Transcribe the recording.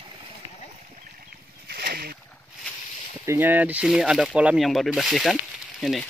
Sepertinya di sini ada kolam yang baru dibersihkan. Ini.